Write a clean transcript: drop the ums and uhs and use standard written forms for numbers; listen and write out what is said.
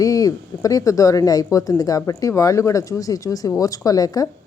విపరీత ధోరణి అయిపోతుంది కాబట్టి వాళ్ళు కూడా చూసి చూసి ఓర్చుకోలేక.